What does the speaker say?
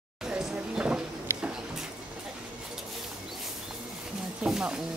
Tænkt mig.